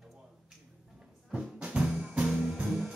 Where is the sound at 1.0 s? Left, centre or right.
Centre.